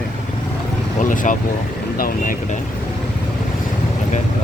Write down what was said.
పూల షాపు అంతా ఉన్నాయి ఇక్కడ. ఓకే.